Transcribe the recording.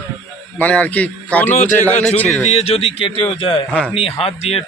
মানে আর কি কাটি কুটে কোনো জায়গা ছুরি লাগলে ছিঁড়বে। দিয়ে যদি কেটেও যায়, আপনি হাত দিয়ে।